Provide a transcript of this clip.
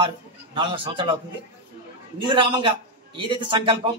4 సంవత్సరాలు అవుతుంది. నిర్విరామంగా ఏదైతే సంకల్పం.